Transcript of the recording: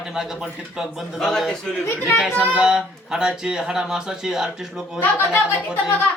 मागे पण टिकटॉक बंद झालं. जे काय समजा हाडाचे, हाडा मासाचे आर्टिस्ट लोक होते, कलाकार लोक होते.